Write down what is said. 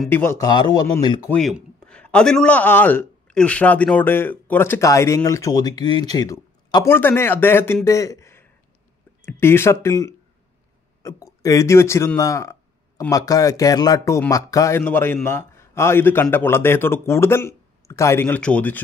Car വന്ന് നിൽക്കുകയും അതിലുള്ള ആൾ ഇർഷാദിനോട് കുറച്ച് കാര്യങ്ങൾ ചോദിക്കുകയും ചെയ്തു. അപ്പോൾ തന്നെ അദ്ദേഹത്തിൻ്റെ ടീഷർട്ടിൽ എഴുതി വച്ചിരുന്ന മക്ക, കേരള ടു മക്ക എന്ന് പറയുന്ന ആ ഇത് കണ്ടപ്പോൾ അദ്ദേഹത്തോട് കൂടുതൽ കാര്യങ്ങൾ ചോദിച്ചു.